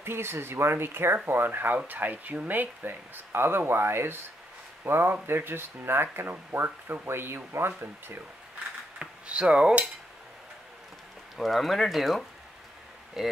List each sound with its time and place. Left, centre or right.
0.0 s speech: right
9.0 s cutlery: right
11.3 s speech: centre